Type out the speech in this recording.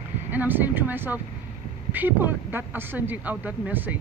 And I'm saying to myself, people that are sending out that message.